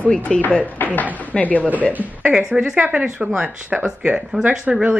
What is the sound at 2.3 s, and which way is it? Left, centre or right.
Speech, centre.